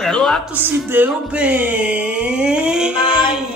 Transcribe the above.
Ela tu se deu bem.